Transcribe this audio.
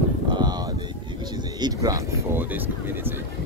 Which is a hit ground for this community.